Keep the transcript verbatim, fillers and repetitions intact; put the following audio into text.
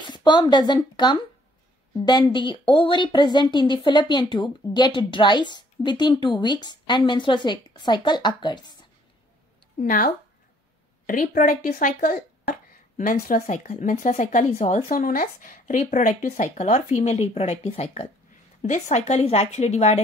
Sperm doesn't come, then the ovary present in the fallopian tube get dries within two weeks and menstrual cycle occurs. Now, reproductive cycle or menstrual cycle. Menstrual cycle is also known as reproductive cycle or female reproductive cycle. This cycle is actually divided